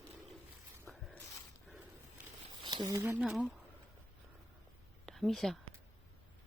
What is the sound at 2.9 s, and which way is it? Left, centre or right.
Speech, right.